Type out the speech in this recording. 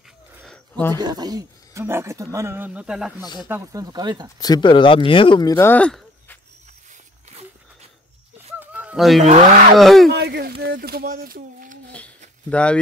No te quedas ahí. No me hagas que tu hermano no te da lástima que está golpeando su cabeza. Sí, pero da miedo, mira. Ay, mira. Ay, Ay, qué es esto, comadre, tú. Da.